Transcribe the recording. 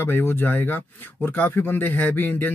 भाई वो जाएगा। और काफ़ी बंदे हैं भी इंडियन।